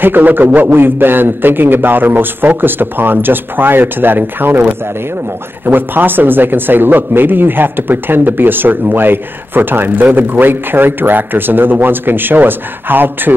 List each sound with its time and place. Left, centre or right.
0.0 s speech: right